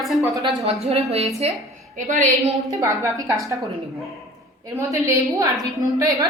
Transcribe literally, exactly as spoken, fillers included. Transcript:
পাচ্ছেন কতটা ঝরঝরে হয়েছে। এবার এই মুহূর্তে বাদ বাকি কাজটা করে নেব। এর মধ্যে লেবু আর বিট নুনটা এবার।